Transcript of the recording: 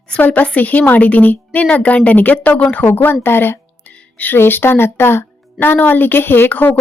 ಸ್ವಲ್ಪ ಸಿಹಿ ಮಾಡಿದ್ದೀನಿ, ನಿನ್ನ ಗಂಡನಿಗೆ ತಗೊಂಡು ಹೋಗು ಅಂತಾರೆ. ಶ್ರೇಷ್ಠ ನಗ್ತಾ, ನಾನು ಅಲ್ಲಿಗೆ ಹೇಗೆ ಹೋಗೋದು?